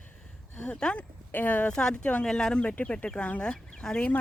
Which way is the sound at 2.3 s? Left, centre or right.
Centre.